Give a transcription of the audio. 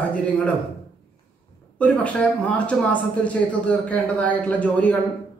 സാഹചര്യങ്ങളും ഒരു പക്ഷേ മാർച്ച് മാസത്തിൽ ചെയ്തു തീർക്കേണ്ടതായിട്ടുള്ള ജോലികൾ.